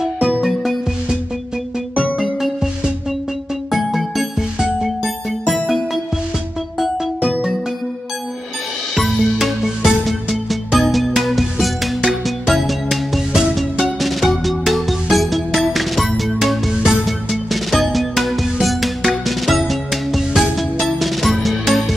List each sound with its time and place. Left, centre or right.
0.0 s music: centre
2.1 s music: centre
8.9 s music: centre